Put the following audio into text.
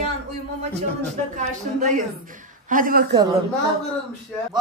Uyumama challenge'da karşındayız. Hadi bakalım. Ne kırılmış ya?